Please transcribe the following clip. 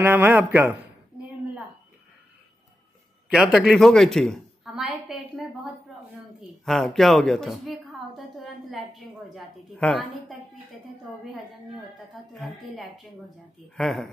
नाम है आपका? निर्मला। क्या तकलीफ हो गई थी? हमारे पेट में बहुत प्रॉब्लम थी। हाँ, क्या हो गया था? कुछ भी खाओ तो तुरंत लैट्रिन हो जाती थी। हाँ। पानी तक पीते थे तो भी हजम नहीं होता था, तुरंत ही लैट्रिन हो जाती थी। हाँ।